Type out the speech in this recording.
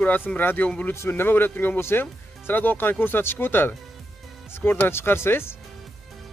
Ko'rasizmi, radio, Bluetoothmi, nima bo'layotgan turgan bo'lsa ham, сразу orqani ko'rsatishga o'tadi. Skordan chiqarsangiz.